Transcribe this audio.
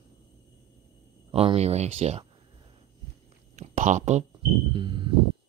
Army ranks, yeah. Pop up?